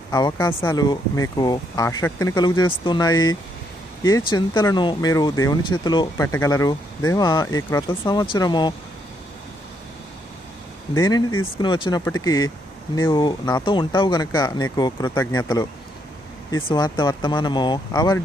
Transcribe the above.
అవకాశాలు మీకు ఆసక్తిని కలుగజేస్తున్నాయి? ఏ చింతలను మీరు దేవుని చేతిలో పెట్టగలరు? దేవా, ఈ క్రొత్త సంవత్సరము దేనిని తీసుకుని వచ్చినప్పటికీ నీవు నాతో ఉంటావు గనుక నీకు కృతజ్ఞతలు. ఈ సువార్త వర్తమానము అవర్.